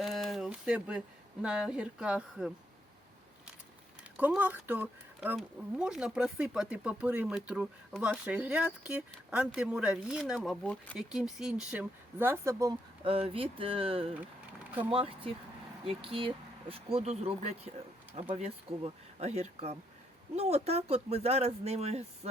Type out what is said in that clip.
У себе на огірках комах, то можна просипати по периметру вашої грядки антимурав'їном або якимсь іншим засобом від комах тих, які шкоду зроблять обов'язково огіркам. Ну, отак от ми зараз з ними.